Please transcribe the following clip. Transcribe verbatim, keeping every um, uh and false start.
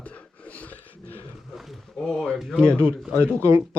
O, jak zielona. Nie, dud, ale to.